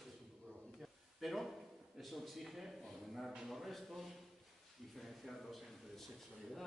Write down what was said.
Es un poco oficial. Pero eso exige ordenar los restos, diferenciarlos entre sexo y edad.